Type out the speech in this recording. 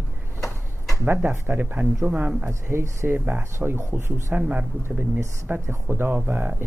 و دفتر پنجم هم از حیث بحث‌های خصوصا مربوط به نسبت خدا و.